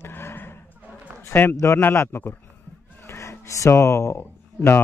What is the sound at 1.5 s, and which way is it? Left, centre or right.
Speech, left.